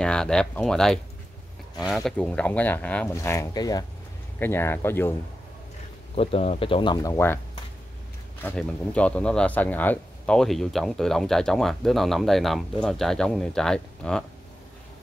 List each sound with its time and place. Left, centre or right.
0.0 s speech: centre
2.0 s speech: centre
6.1 s speech: left
8.4 s speech: centre